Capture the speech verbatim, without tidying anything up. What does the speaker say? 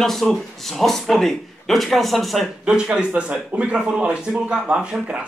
Přenosu z hospody. Dočkal jsem se, dočkali jste se. U mikrofonu Aleš Cibulka, vám všem krásný.